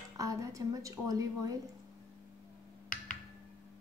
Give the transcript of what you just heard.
आधा चम्मच olive oil.